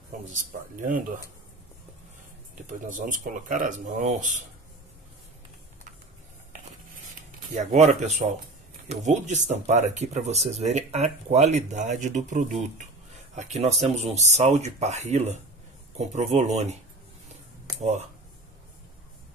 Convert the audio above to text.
Vamos espalhando, ó. Depois nós vamos colocar as mãos. E agora, pessoal, eu vou destampar aqui para vocês verem a qualidade do produto. Aqui nós temos um sal de parrilla com provolone. Ó.